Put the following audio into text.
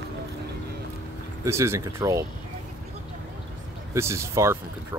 This isn't controlled. This is far from controlled.